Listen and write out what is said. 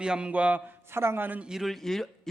자비함과 사랑하는 일을.